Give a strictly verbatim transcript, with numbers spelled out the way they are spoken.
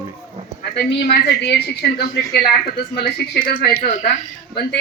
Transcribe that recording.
आता मी माझं D Ed शिक्षण कंप्लीट केलं. अर्थातच मला शिक्षकच व्हायचं होता, पण ते.